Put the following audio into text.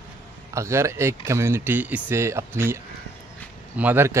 अगर एक कम्युनिटी इसे अपनी मदर का।